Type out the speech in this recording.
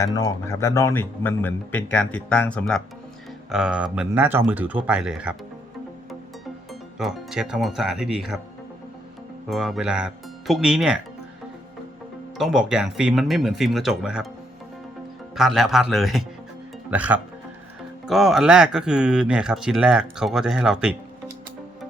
ด้านนอกนะครับ ด้านนอกนี่มันเหมือนเป็นการติดตั้งสำหรับ เหมือนหน้าจอมือถือทั่วไปเลยครับ ก็เช็ดทำความสะอาดให้ดีครับ เพราะว่าเวลาพวกนี้เนี่ย ต้องบอกอย่างฟิล์มมันไม่เหมือนฟิล์มกระจกนะครับ พลาดแล้วพลาดเลย นะครับ ก็อันแรกก็คือเนี่ยครับชิ้นแรกเขาก็จะให้เราติด